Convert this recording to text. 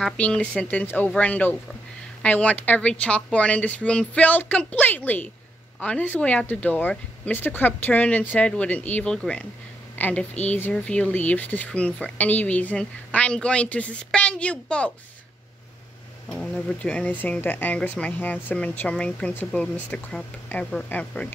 Copying the sentence over and over. I want every chalkboard in this room filled completely. On his way out the door, Mr. Crupp turned and said with an evil grin, "And if either of you leaves this room for any reason, I'm going to suspend you both." I will never do anything that angers my handsome and charming principal, Mr. Crupp, ever, ever again.